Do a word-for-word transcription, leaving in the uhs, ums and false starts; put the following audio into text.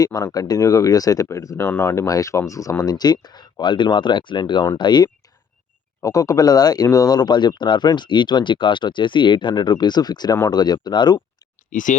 మనం కంటిన్యూగా వీడియోస్ అయితే పెడుతూనే ఉన్నామండి మహేష్ ఫార్మ్స్కి సంబంధించి. క్వాలిటీలు మాత్రం ఎక్సలెంట్గా ఉంటాయి. ఒక్కొక్క పిల్ల ధర ఎనిమిది వందల రూపాయలు చెప్తున్నారు friends. Each one చిక్ కాస్ట్ వచ్చేసి eight hundred rupees fixed అమౌంట్గా చెప్తున్నారు. ఈ సేల్.